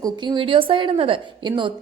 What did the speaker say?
Cooking വീഡിയോസാണ് ഇടുന്നത്. ഇന്ന്.